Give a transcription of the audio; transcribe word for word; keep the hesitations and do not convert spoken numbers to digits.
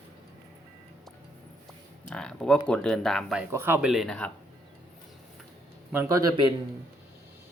อ่าผมก็กดเดินตามไปก็เข้าไปเลยนะครับ มันก็จะเป็น